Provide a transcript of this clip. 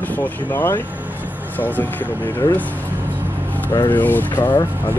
49,000 kilometers. Very old car. And